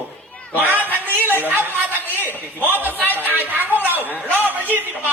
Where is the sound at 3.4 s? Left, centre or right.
Right.